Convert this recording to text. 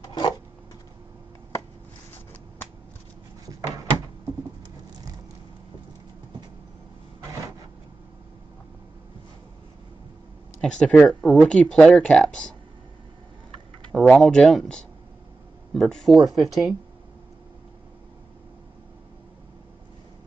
Next up here, rookie player caps. Ronald Jones, numbered 4 of 15.